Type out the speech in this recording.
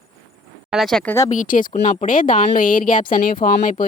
అలా చక్కగా బీట్ చేసుకున్నప్పుడే దానిలో ఎయిర్ గ్యాప్స్ అనేవి ఫామ్ అయిపోయి.